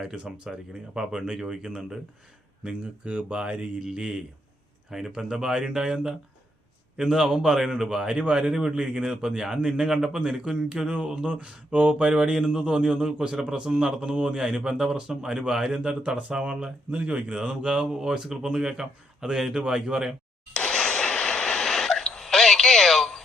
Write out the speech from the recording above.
ആയിട്ട് സംസാരിക്കണേ. അപ്പോൾ ആ പെണ്ണ് ചോദിക്കുന്നുണ്ട്, നിങ്ങൾക്ക് ഭാര്യയില്ലേ? അതിനിപ്പോൾ എന്താ ഭാര്യ ഉണ്ടായ എന്താ എന്ന് അവൻ പറയുന്നുണ്ട്. ഭാര്യ ഭാര്യയുടെ വീട്ടിലിരിക്കുന്നത്. ഇപ്പം ഞാൻ നിന്നെ കണ്ടപ്പോൾ നിനക്കും എനിക്കൊരു ഒന്ന് പരിപാടി ചെയ്യണമെന്ന് തോന്നി, ഒന്ന് കുശലപ്രശ്നം നടത്തണമെന്ന് തോന്നി, അതിനിപ്പോൾ എന്താ പ്രശ്നം? അതിന് ഭാര്യ എന്താ തടസ്സമാവാനുള്ള എന്നാണ് ചോദിക്കുന്നത്. അത് നമുക്ക് ആ വോയിസ് ക്ലിപ്പ് ഒന്ന് കേൾക്കാം, അത് കഴിഞ്ഞിട്ട് ബാക്കി പറയാം. അല്ല, എനിക്ക്.